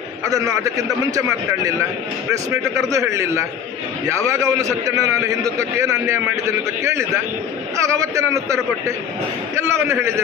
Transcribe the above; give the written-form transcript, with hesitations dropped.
ಅದನ್ನು ಅದಕ್ಕಿಂತ ಮುಂಚೆ ಮಾತನಾಡಲಿಲ್ಲ, ಪ್ರೆಸ್ ಮೀಟ್ ಕರೆದು ಹೇಳಲಿಲ್ಲ. ಯಾವಾಗ ಅವನು ಸತ್ಯಣ್ಣ ನಾನು ಹಿಂದುತ್ವಕ್ಕೆ ಏನು ಅನ್ಯಾಯ ಮಾಡಿದ್ದೇನೆ ಅಂತ ಕೇಳಿದ, ಆಗ ಅವತ್ತೇ ನಾನು ಉತ್ತರ ಕೊಟ್ಟೆ, ಎಲ್ಲವನ್ನು ಹೇಳಿದೆ.